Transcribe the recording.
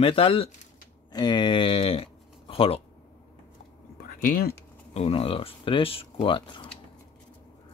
Metal Holo. Por aquí. 1, 2, 3, 4.